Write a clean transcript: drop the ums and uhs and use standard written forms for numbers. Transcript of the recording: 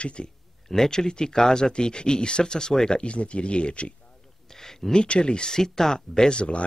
Neće li ti kazati i iz srca svojega iznijeti riječi? Niče li sita bez vlage?